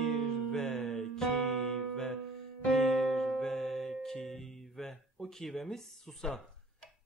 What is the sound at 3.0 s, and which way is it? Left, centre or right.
Music, centre.